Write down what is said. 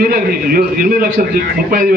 8,35,000.